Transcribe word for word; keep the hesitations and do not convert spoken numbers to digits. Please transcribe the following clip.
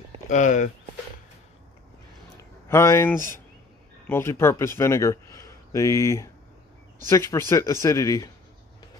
Uh, Heinz multi-purpose vinegar, the six percent acidity.